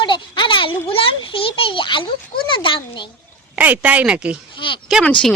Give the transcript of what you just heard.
আর আলুগুলো আমি ফ্রি পেয়েছি, আলুর কোনো দাম নেই। এই তাই নাকি? হ্যাঁ। কেমন?